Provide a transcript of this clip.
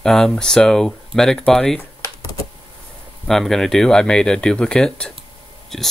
So medic body, I'm going to do, I made a duplicate just